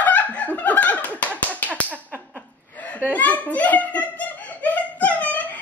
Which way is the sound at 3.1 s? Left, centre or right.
Centre.